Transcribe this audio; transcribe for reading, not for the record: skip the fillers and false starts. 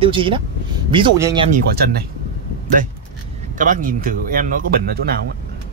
Tiêu chí đó. Ví dụ như anh em nhìn quả trần này. Đây, các bác nhìn thử em nó có bẩn ở chỗ nào không ạ?